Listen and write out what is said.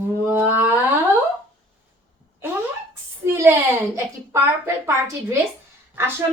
Wow, excellent! একটি purple party dress. আসলে।